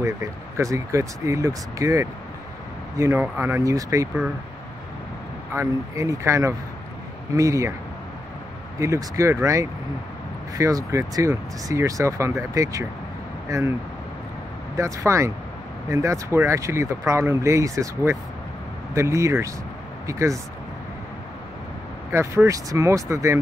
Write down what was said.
With it because it looks good, you know, on a newspaper, on any kind of media. It looks good, right? Feels good too to see yourself on that picture, and that's fine. And that's where actually the problem lays, is with the leaders, because at first most of them,